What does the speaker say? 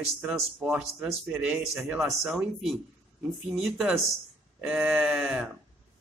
transporte, transferência, relação, enfim, infinitas.